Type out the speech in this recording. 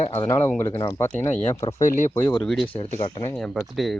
அதனால் உங்களுக்கு நான் பார்த்தீங்கன்னா என் ப்ரொஃபைல்லேயே போய் ஒரு வீடியோஸ் எடுத்து காட்டுறேன். என் பர்த்டே.